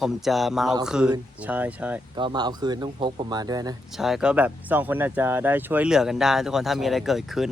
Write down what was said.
ผมจะมาเอาคืน ใช่ใช่ ก็มาเอาคืนต้องพกผมมาด้วยนะ ใช่ก็แบบสองคนอาจจะได้ช่วยเหลือกันได้ทุกคนถ้ามีอะไรเกิดขึ้น